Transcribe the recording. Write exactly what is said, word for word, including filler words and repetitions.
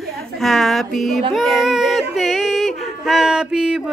Happy birthday, happy.